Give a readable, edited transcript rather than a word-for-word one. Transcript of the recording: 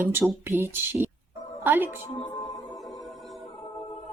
Kończył pić, ale ksiądz.